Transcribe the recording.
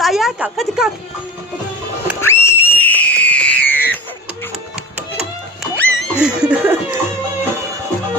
Ayağa kalk, hadi kalk.